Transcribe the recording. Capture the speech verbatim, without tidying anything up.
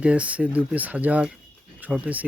এসছে দু পিস হাজার, ছ পিস।